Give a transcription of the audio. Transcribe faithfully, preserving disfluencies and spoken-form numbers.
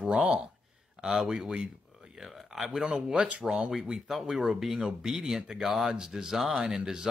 Wrong. Uh, we, we, I, we don't know what's wrong. We, we thought we were being obedient to God's design and desire.